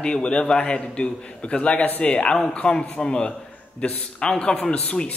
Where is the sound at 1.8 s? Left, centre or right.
Left.